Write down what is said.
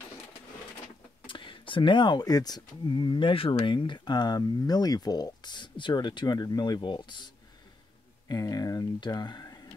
So now it's measuring millivolts, 0 to 200 millivolts. And